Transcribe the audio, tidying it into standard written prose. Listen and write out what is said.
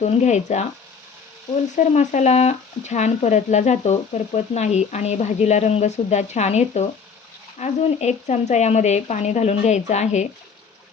घ्यायचा. ओलसर मसाला छान परतला जातो, करपत नाही आणि भाजीला रंगसुद्धा छान येतो. अजून एक चमचा यामध्ये पाणी घालून घ्यायचं आहे.